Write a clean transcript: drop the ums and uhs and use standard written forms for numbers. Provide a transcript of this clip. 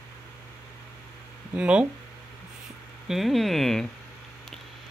No?